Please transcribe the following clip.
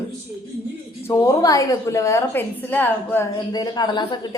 ചോറ് വായി വെക്കൂല, വേറെ പെൻസിലാ എന്തേലും കടലാസൊക്കെ കിട്ടി.